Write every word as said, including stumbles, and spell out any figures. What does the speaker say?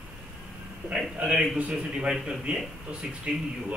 Right? अगर एक दूसरे से डिवाइड कर दिए तो सिक्सटीन you.